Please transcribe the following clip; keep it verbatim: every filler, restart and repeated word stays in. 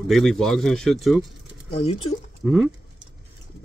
Daily vlogs and shit too. On YouTube? Mm-hmm.